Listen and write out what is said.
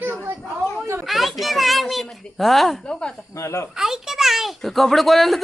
हा, कपडे कोण आणले?